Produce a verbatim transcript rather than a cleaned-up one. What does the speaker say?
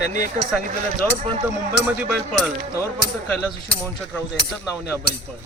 त्यांनी एकच सांगितलेलं आहे, जोपर्यंत मुंबईमध्ये बैल पळल तोपर्यंत कैलासवासी मोहनशेठ राऊत यांच्याच नावाने हा बैल पळल.